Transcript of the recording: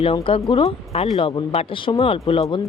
লঙ্কা গুঁড়ো আর লবণ। বাটার সময় অল্প লবণ।